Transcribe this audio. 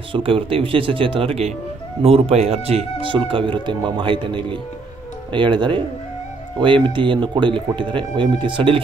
ಶುಲ್ಕವಿರುತ್ತೆ. ವಿಶೇಷ ಚೇತನರಿಗೆ 100 ರೂಪಾಯಿ ಅರ್ಜಿ ಶುಲ್ಕವಿರುತ್ತೆ ಎಂಬ ಮಾಹಿತಿಯನ್ನು ಇಲ್ಲಿ ಹೇಳಿದ್ದಾರೆ. ವಯೋಮಿತಿಯನ್ನು ಕೂಡ ಇಲ್ಲಿ ಕೊಟ್ಟಿದ್ದಾರೆ. ವಯೋಮಿತಿ ಸಡಿಲಿಕೆ.